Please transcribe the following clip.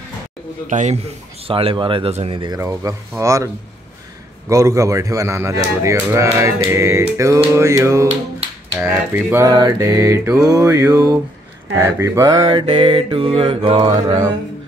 Time 12:30, इधर से नहीं दिख रहा होगा। और गौरव का बर्थडे बनाना जरूरी है। Birthday to you, happy birthday to you, happy birthday to Gaurav.